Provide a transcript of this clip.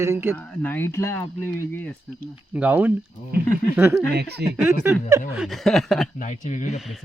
संकेत? नाईटला आपले वेगळे असतात ना. गाऊन. मॅक्सी. नाईटचे वेगळे कपडे.